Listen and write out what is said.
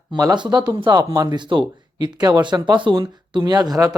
मला सुद्धा तुमचा अपमान दिसतो. इतक्या वर्षांपासून तुम्ही या घरात.